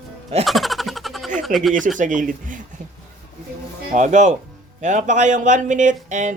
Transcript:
Nag-iisip sa gilid. Oh, go. Meron pa kayong 1 minute and